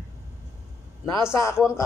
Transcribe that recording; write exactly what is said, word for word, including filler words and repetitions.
Nasa kuwan ka.